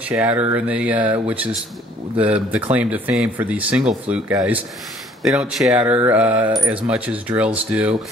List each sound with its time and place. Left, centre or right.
0.1 s speech: centre